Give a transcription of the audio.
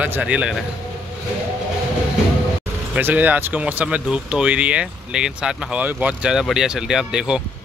जा रही है लग रहा है। वैसे आज के मौसम में धूप तो हो ही रही है, लेकिन साथ में हवा भी बहुत ज़्यादा बढ़िया चल रही है। आप देखो।